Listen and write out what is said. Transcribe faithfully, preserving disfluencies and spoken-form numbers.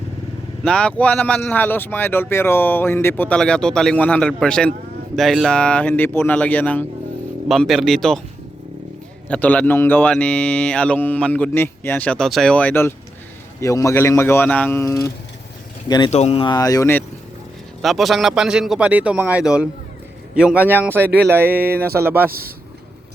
Nakakuha naman halos, mga idol, pero hindi po talaga totaling one hundred percent dahil uh, hindi po nalagyan ng bumper dito. Katulad nung gawa ni Along Mangudni. Yan, shoutout sa iyo, idol. Yung magaling magawa ng ganitong uh, unit. Tapos ang napansin ko pa dito, mga idol, yung kanyang side wheel ay nasa labas.